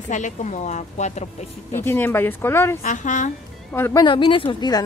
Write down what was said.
Sale como a 4 pesitos. Y tienen varios colores. Ajá. Bueno, viene surtida, ¿no?